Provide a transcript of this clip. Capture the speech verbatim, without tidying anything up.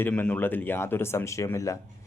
എന്നുള്ളതിൽ യാതൊരു സംശയവുമില്ല.